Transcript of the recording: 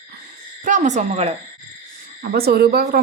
ക്രോമസോമുകൾ. അപ്പോൾ സ്വരൂപ.